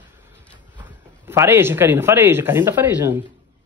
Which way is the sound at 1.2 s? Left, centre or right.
Centre.